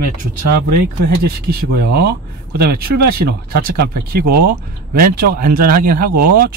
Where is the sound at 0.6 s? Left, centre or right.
Right.